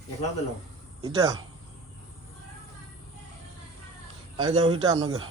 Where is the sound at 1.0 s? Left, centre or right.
Centre.